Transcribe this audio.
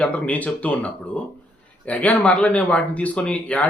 అందరికి నేను చెప్తూ ఉన్నప్పుడు అగైన్ మరలా నేను వాటిని తీసుకొని యాడ్.